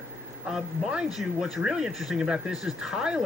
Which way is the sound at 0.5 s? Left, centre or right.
Centre.